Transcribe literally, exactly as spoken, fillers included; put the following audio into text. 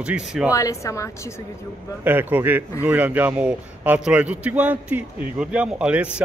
O Alessia Macci su YouTube. Ecco che noi andiamo a trovare tutti quanti, ricordiamo Alessia.